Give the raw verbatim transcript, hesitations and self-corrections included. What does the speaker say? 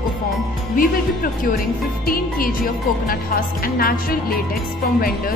Farm, we will be procuring fifteen kilograms of coconut husk and natural latex from vendors.